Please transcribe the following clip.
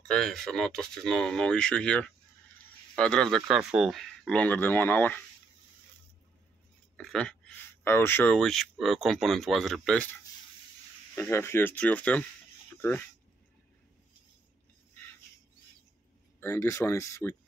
Okay, so notice there's no issue here. I drive the car for longer than 1 hour. Okay, I will show you which component was replaced. I have here three of them. Okay, and this one is with